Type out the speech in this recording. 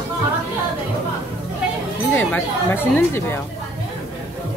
굉장히 맛있는 집이에요.